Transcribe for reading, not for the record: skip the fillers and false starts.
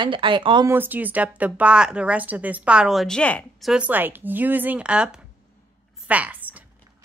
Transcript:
And I almost used up the rest of this bottle of gin. So it's like using up fast.